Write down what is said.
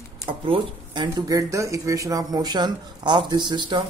approach and to get the equation of motion of this system.